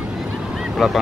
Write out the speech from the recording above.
Lapangan.